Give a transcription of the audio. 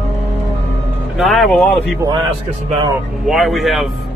Now, I have a lot of people ask us about why we have